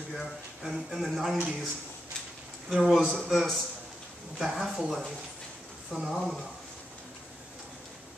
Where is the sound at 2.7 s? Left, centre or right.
Centre.